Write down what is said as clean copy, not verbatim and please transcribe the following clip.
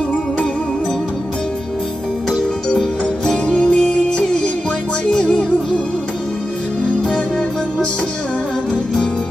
敬你这杯酒，不免问啥理由。